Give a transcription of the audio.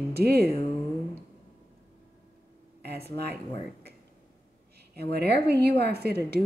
Do as light work. And whatever you are fit to do.